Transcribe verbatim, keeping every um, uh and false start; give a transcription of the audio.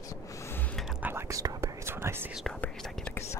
I like strawberries. When I see strawberries, I get excited.